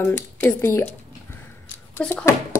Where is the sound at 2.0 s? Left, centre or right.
Centre.